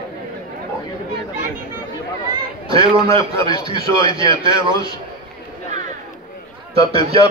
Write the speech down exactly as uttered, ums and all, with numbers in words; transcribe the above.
Θέλω να ευχαριστήσω ιδιαιτέρως τα παιδιά.